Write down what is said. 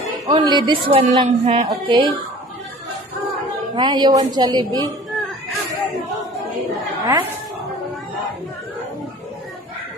Only this one lang ha, okay? Ha, you want Jollibee? Ha?